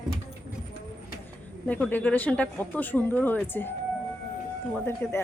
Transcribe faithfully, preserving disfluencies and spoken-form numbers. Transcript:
দেখো ডেকোরেশনটা কত সুন্দর হয়েছে, তোমাদেরকে।